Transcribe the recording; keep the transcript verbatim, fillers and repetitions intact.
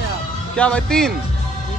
क्या भाई तीन।